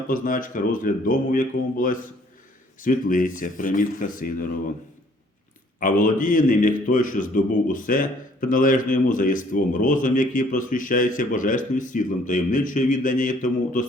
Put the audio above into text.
Позначка, розгляд дому, в якому була світлиця, примітка Сидорова. А володіє ним, як той, що здобув усе, приналежне йому за єством розум, який просвіщається божественним світлом, таємничого віддання тому то.